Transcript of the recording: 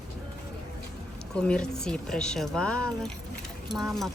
Комірці пришивали. Мама.